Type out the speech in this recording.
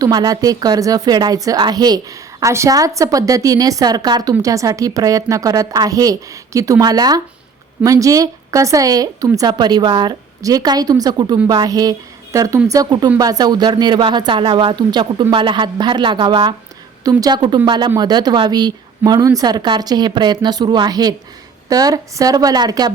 तुम्हाला ते कर्ज फेडायचं आहे. अशाच पद्धतीने सरकार तुमच्यासाठी प्रयत्न करत आहे की तुम्हाला म्हणजे कसं आहे, तुमचा परिवार, जे काही तुमचं कुटुंब आहे, तर तुमचं कुटुंबाचा उदरनिर्वाह चालावा, तुमच्या कुटुंबाला हातभार लागावा, तुमच्या कुटुंबाला मदत व्हावी म्हणून सरकारचे हे प्रयत्न सुरू आहेत. तर सर्व लाडक्या